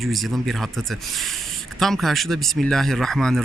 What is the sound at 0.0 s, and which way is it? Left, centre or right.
Speech, centre.